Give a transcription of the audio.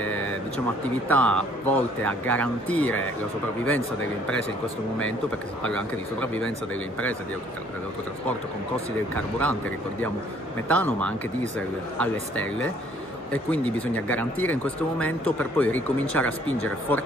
Diciamo, attività volte a garantire la sopravvivenza delle imprese in questo momento, perché si parla anche di sopravvivenza delle imprese dell'autotrasporto con costi del carburante, ricordiamo metano ma anche diesel alle stelle, e quindi bisogna garantire in questo momento per poi ricominciare a spingere fortemente.